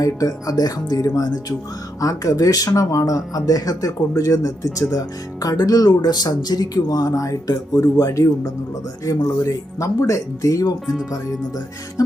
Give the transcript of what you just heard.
അദ്ദേഹം തീരുമാനിച്ചു. ആ ഗവേഷണമാണ് അദ്ദേഹത്തെ കൊണ്ടുചെന്നെത്തിച്ചത് കടലിലൂടെ സഞ്ചരിക്കുവാനായിട്ട് ഒരു വഴിയുണ്ടെന്നുള്ളത്. പ്രിയമുള്ളവരെ, നമ്മുടെ ദൈവം എന്ന് പറയുന്നത്